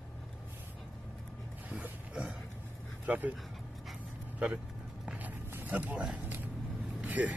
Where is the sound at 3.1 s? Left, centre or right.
Right.